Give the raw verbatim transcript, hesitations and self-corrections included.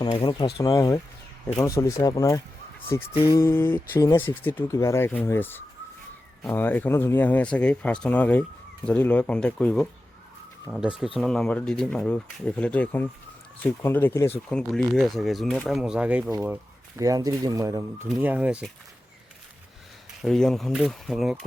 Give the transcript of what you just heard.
এইখনো first অনাৰে হয়। এইখনো চলিছে আপোনাৰ ছিক্সটি থ্ৰী নে ছিক্সটি টু কিবা এটা এইখন হৈ আছে। এইখনো ধুনীয়া হৈ আছে গাড়ী, ফাৰ্ষ্ট অনাৰ গাড়ী। যদি লয় কণ্টেক্ট কৰিব, ডেছক্ৰিপশ্যনত নাম্বাৰটো দি দিম। আৰু এইফালেতো এইখন চুইফ্টখনটো দেখিলে, চুইফ্টখন গুলি হৈ আছে গাড়ী। যোনে পায় মজা গাড়ী পাব আৰু গেৰাণ্টি দি দিম মই, একদম ধুনীয়া হৈ আছে। আৰু ইয়নখনটো আপোনালোকক।